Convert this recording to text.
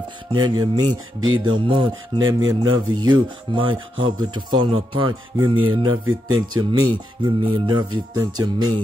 Now you mean be the one, let me love you. My heart will fall apart. You mean everything to me. You mean everything to me.